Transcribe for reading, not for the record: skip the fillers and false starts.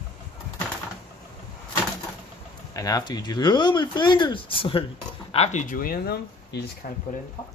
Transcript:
And after you julienne, oh my fingers! Sorry. After you julienne them, you just kind of put it in the pot.